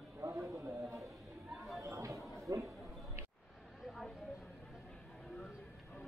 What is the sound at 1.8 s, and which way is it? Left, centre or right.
Chatter, right.